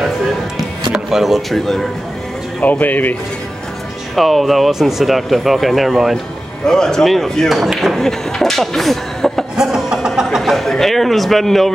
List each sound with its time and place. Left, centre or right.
1.1 s speech: centre
2.6 s speech: left
4.1 s speech: centre
6.6 s speech: centre
9.6 s a sound: centre
10.5 s a man's voice: centre